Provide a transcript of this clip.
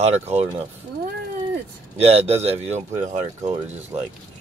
Hot or cold enough. What? Yeah, it does it. If you don't put it hot or cold, it's just like.